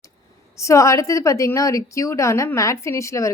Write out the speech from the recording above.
So அடுத்தது பார்த்தீங்கன்னா, ஒரு க்யூட்டான மேட் ஃபினிஷில் வர.